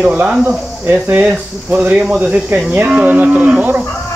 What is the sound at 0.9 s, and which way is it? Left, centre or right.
Speech, right.